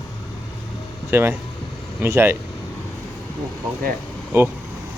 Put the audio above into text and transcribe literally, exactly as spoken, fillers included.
ใช่ไหม ไม่ใช่ ของแท้ โอ้